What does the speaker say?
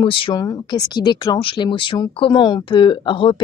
Émotion, qu'est-ce qui déclenche l'émotion, comment on peut repérer.